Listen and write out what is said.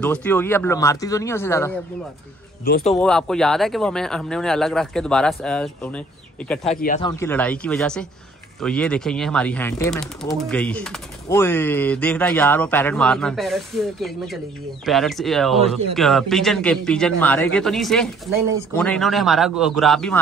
दोस्ती होगी अब, मारती तो नहीं है उसे ज्यादा? नहीं, अब नहीं मारती। दोस्तों वो आपको याद है कि वो हमने उन्हें अलग रख के दोबारा उन्हें इकट्ठा किया था उनकी लड़ाई की वजह से। तो ये देखें, ये हमारी हैंड टेम है, वो गई। ओए देखना यार, वो पैरेट मारना। पैरेट्स के केज में चली गई है। पैरेट पिजन के पिजन मारेंगे तो नहीं से? नहीं, नहीं, इसको इन्होंने हमारा गुलाब भी मार।